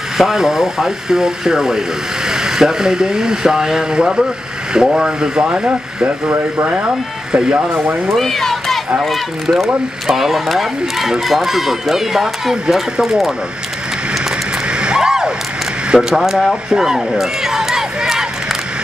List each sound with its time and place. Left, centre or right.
0.2 s speech: centre
5.4 s speech: right
7.5 s speech: right
8.1 s speech: centre
14.7 s a sound: centre
15.9 s speech: centre
17.1 s run: centre